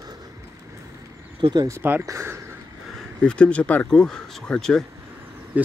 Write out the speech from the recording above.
Tutaj jest park i w tymże parku, słuchajcie, jest